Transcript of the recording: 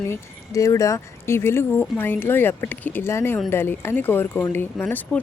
దేవుడా, ఈ వెలుగు మా ఇంట్లో ఎప్పటికీ ఇలానే ఉండాలి అని కోరుకోండి. మనస్ఫూర్తి.